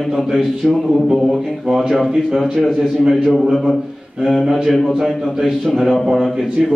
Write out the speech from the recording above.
Տնտեսություն ու բողոքենք վաճառքից։ Վերջերս ես իմ էջով ուրեմն մի հատ ջերմոցային տնտեսություն հրապարակեցի։